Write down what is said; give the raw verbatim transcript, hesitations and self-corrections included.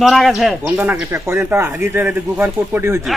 গন্ধ না গেছে। গন্ধ না গেছে, কদিন তা হাগিতে গুখান কোটকটি হয়েছে।